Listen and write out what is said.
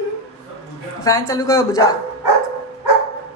Fan चालू करो बुझा।